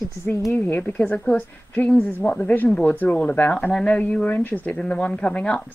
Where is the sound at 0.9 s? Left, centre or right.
Centre.